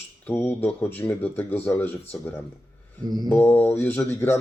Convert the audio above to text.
Tu dochodzimy do tego, zależy, w co gramy. Bo jeżeli gramy